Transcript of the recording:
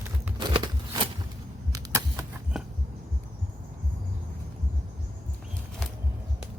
(no speech)